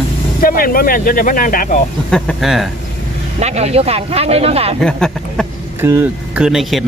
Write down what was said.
จะแม่นบ่แม่นจนได้มานั่งดักเอา เออ ดักเอาอยู่ข้างทางเลยเนาะค่ะ คือในเขต